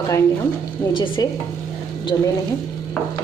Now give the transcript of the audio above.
पकाएंगे हम, नीचे से जले नहीं।